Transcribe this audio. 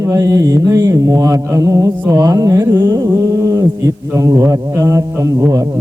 ไว้ในหมวดอนุสรณ์แน่เด้อ สิบตำรวจจ่าตำรวจ